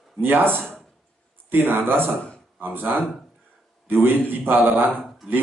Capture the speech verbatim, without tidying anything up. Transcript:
Ny asa tena andrasana amin'izany dia hoe liam-pahalalana. Le.